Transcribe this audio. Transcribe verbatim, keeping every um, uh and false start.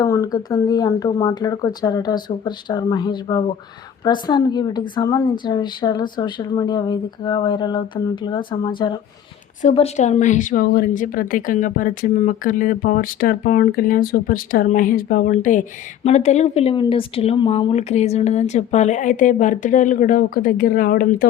వణుకుతుంది అంటూ మాట్లాడుకొచ్చారట super star Mahesh Babu. ప్రస్తుతానికి వీటికి సంబంధించిన విషయాలు సోషల్ మీడియా వేదికగా వైరల్ అవుతున్నట్లుగా సమాచారం. సూపర్ స్టార్ మహేష్ బాబు గురించి ప్రత్యేకంగా పరిచయం ఏమక్కర్లేదు. Power star Pawan Kalyan, super star Mahesh Babu అంటే మన తెలుగు ఫిలిం ఇండస్ట్రీలో మామూలు క్రేజ్ ఉండదని చెప్పాలి. అయితే బర్త్డేలు కూడా ఒక దగ్గర రావడంతో.